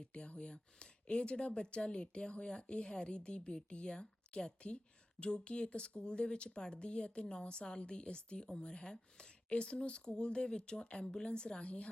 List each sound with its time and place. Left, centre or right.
0.0 s speech: left